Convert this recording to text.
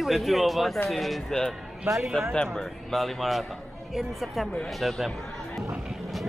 The two of us is Bali September, Bali Marathon. In September, right? September.